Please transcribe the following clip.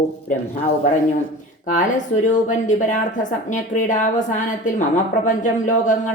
ബ്രഹ്മാവ് പറഞ്ഞു: കാലസ്വരൂപൻ ദ്വിപരാർത്ഥ സംജ്ഞക്രീഡാവസാനത്തിൽ മമ പ്രപഞ്ചം ലോകങ്ങൾ.